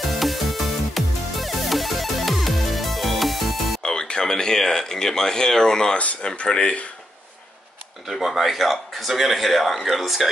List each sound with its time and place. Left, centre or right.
0.1 s music: centre
3.8 s speech: centre
8.1 s a man's voice: centre